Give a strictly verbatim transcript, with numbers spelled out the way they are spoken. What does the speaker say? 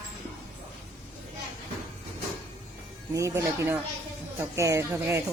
นี่เบิดเลยพี่น้องเฒ่าแก่เฒ่าแก่.